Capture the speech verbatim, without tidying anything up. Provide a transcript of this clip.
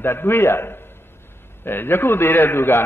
ဒါတွေးရတယ်။အဲယခုသေတဲ့သူက